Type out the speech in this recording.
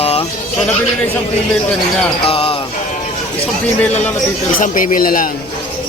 So nabili na isang female kanina. Isang female na lang natitira. Isang female na lang.